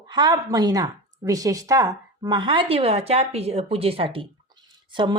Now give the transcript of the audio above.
हा महिना विशेषतः महादेवाच्या पूजेसाठी.